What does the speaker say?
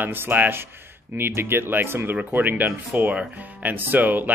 Slash need to get like some of the recording done for. And so